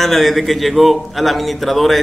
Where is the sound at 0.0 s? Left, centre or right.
Centre.